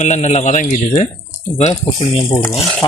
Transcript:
எல்லாம் நல்லா வதங்கிடுது. இப்போ பொக்குனியம் போடுவோம்.